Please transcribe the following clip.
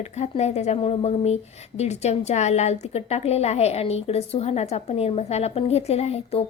खात नाही, त्याच्यामुळं मग मी 1.5 चमचा लाल तिखट टाकलेला आहे आणि इकडं सुहानाचा पनीर मसाला पण घेतलेला आहे, तो.